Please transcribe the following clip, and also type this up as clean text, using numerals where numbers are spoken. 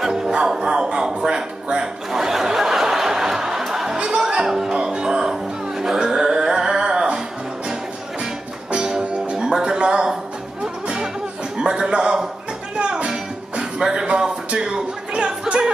Ow, ow, ow, cramp, cramp. Ow. Yeah. Make it love, make it love, make it love for two.